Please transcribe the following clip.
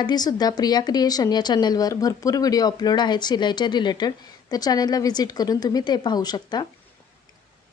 आधीसुद्धा Priya creation या चॅनलवर भरपूर व्हिडिओ अपलोड आहेत शिलाईच्या रिलेटेड, तर चॅनलला व्हिजिट करून तुम्ही ते पाहू शकता.